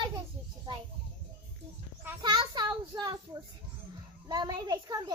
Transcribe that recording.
Hoje a gente vai calçar os ovos. Mamãe vai esconder.